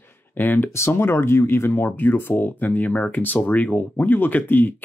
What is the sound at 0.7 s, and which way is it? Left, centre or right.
Speech, left.